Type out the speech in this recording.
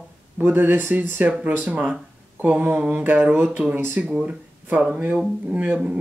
Buda decide se aproximar como um garoto inseguro e fala: meu